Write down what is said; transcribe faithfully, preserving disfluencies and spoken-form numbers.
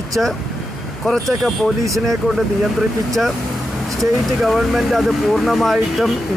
കുറച്ചൊക്കെ പോലീസിനെ കൊണ്ട് നിയന്ത്രിപ്പിച്ച് സ്റ്റേറ്റ് ഗവൺമെൻറ് അത് പൂർണ്ണമായിട്ടും.